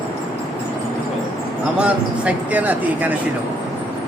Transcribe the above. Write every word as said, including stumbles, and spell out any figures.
আমার ষাটটা নাতি এখানে ছিল।